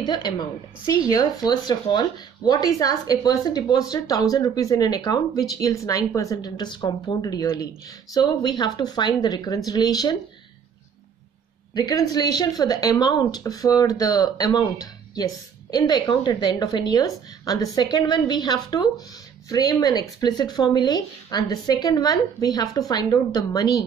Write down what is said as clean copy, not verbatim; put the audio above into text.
The amount. See here, first of all, what is asked? A person deposited 1000 rupees in an account which yields 9% interest compounded yearly. So we have to find the recurrence relation. Recurrence relation for the amount, yes, in the account at the end of n years. And the second one, we have to frame an explicit formula. And the second one, we have to find out the money.